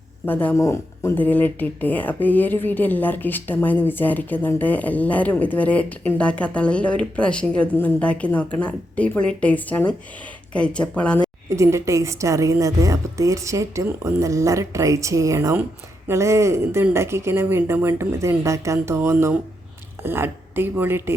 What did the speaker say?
ബദാമും മുന്തിരിയിലിട്ടിട്ട്. അപ്പോൾ ഈ ഒരു വീഡിയോ എല്ലാവർക്കും ഇഷ്ടമായെന്ന് വിചാരിക്കുന്നുണ്ട്. എല്ലാവരും ഇതുവരെ ഉണ്ടാക്കാത്ത ആളെല്ലാം ഒരു പ്രാവശ്യമെങ്കിലും ഇതൊന്ന് ഉണ്ടാക്കി നോക്കണം. അടിപൊളി ടേസ്റ്റാണ്. കഴിച്ചപ്പോഴാണ് ഇതിന്റെ ടേസ്റ്റ് അറിയുന്നത്. അപ്പോൾ തീർച്ചയായിട്ടും ഒന്നെല്ലാവരും ട്രൈ ചെയ്യണം. നിങ്ങൾ ഇത് ഉണ്ടാക്കി കഴിഞ്ഞാൽ വീണ്ടും വീണ്ടും ഇത് ഉണ്ടാക്കാൻ തോന്നും. നല്ല അടിപൊളി.